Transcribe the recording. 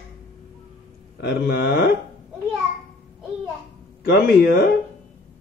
Arna, come here.